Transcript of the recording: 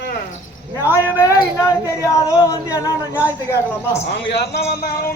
நியாயமே என்னன்னு தெரியாதவன் வந்து என்னன்னு நியாயத்தை கேட்கலாமா? அவங்க யாருன்னா வந்தாங்க.